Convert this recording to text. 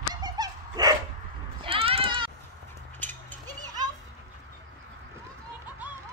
Ja! Mimi, auf!